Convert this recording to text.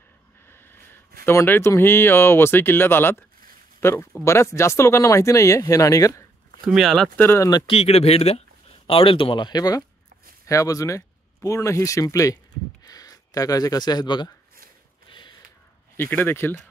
तर मंडळी, तुम्ही वसई किल्ल्यात आलात तर बऱ्याच जास्त लोकांना माहिती नाही आहे हे न्हाणीघर. तुम्ही आलात तर नक्की इकडे भेट द्या, आवडेल तुम्हाला. हे बघा, ह्या बाजूने पूर्ण ही शिंपले त्या काळचे कसे आहेत बघा. इकडे देखील.